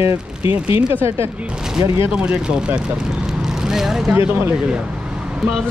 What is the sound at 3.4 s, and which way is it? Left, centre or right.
Vehicle, centre.